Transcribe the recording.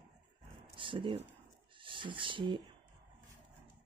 16、17。